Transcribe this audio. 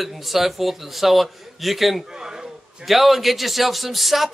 And so forth and so on. You can go and get yourself some supper.